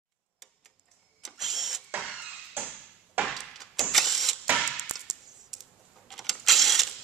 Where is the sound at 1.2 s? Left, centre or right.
Centre.